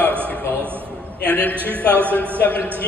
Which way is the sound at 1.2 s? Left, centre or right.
Left.